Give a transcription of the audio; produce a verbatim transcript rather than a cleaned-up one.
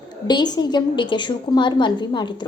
DCM DK Shivakumar ಮನವಿ ಮಾಡಿದರು.